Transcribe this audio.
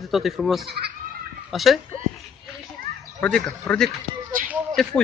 De tot e frumos. Așa? Rodica, Rodica. Ce fugi?